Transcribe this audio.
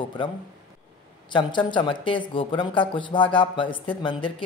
गोपुरम। चमचम चमकते इस गोपुरम का कुछ भाग आप स्थित मंदिर के।